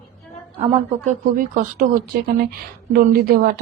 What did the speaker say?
আমার পক্ষে খুবই কষ্ট হচ্ছে এখানে ডন্ডি দেওয়াটা।